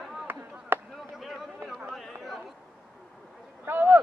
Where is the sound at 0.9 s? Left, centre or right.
Centre.